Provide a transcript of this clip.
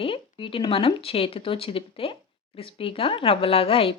వీటిని మనం చేతితో చిదిపితే క్రిస్పీగా రవ్వలాగా అయిపోతుంది.